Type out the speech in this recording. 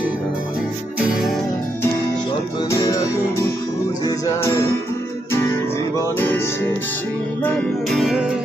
স্বপ্নেরা তবু খুঁজে যায় জীবনের শেষ সীমানা।